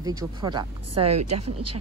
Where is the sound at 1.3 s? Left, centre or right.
Right.